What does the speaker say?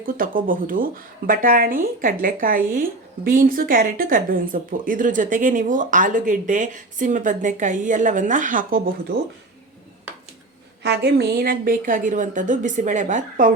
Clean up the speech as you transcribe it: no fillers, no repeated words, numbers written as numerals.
ತಗೋಬಹುದು. ಬಟಾಣಿ, ಕಡಲೆಕಾಯಿ, ಬೀನ್ಸು, ಕ್ಯಾರೆಟು, ಕರ್ಬೇವಿನ ಸೊಪ್ಪು. ಇದ್ರ ಜೊತೆಗೆ ನೀವು ಆಲೂಗೆಡ್ಡೆ, ಸೀಮೆ ಬದನೆಕಾಯಿ ಎಲ್ಲವನ್ನು ಹಾಕೋಬಹುದು. ಹಾಗೆ ಮೇಯ್ನಾಗಿ ಬೇಕಾಗಿರುವಂಥದ್ದು ಬಿಸಿಬೇಳೆಬಾತ್ ಪೌಡರ್.